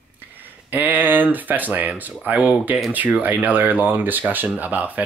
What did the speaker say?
And fetch lands. I will get into another long discussion about fetch